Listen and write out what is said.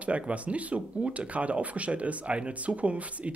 Was nicht so gut gerade aufgestellt ist, eine Zukunftsidee.